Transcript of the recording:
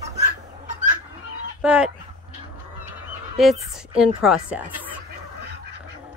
But it's in process.